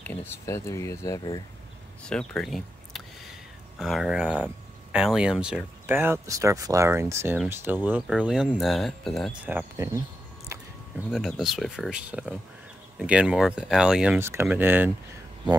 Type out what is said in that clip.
And as feathery as ever. So pretty. Our alliums are about to start flowering soon. We're still a little early on that, but that's happening. And we'll go down this way first. So again, more of the alliums coming in, more.